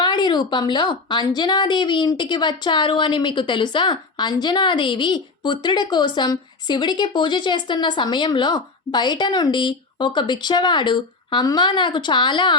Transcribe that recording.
వాడి రూపంలో అంజనాదేవి ఇంటికి వచ్చారు అని మీకు తెలుసా? అంజనాదేవి పుత్రుడి కోసం శివుడికి పూజ చేస్తున్న సమయంలో బయట నుండి ఒక భిక్షవాడు, అమ్మా నాకు చాలా